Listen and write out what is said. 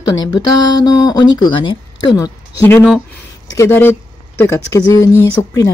とね、豚のお肉がね、今日の昼のつけだれというかつけ汁にそっくりな。